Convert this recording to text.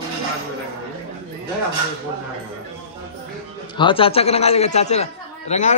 हाँ चाचा का रंगा जाएगा, चाचा रंगा।